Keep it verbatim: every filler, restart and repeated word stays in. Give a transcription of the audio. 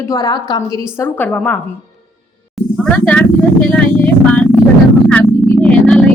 દ્વારા કામગીરી શરૂ કરવામાં આવી. હમણાં ચાર દિવસ પહેલા અહીંયા એક બાળકી ગટરમાં ખાબકી હતી ને એના લઈને.